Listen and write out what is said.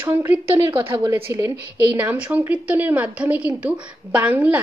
সংকীর্তনের কথা বলেছিলেন। এই নাম সংকীর্তনের মাধ্যমে কিন্তু বাংলা।